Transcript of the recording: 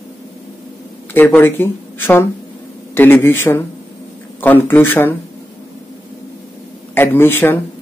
এরপরে কি? শন, television, conclusion, admission.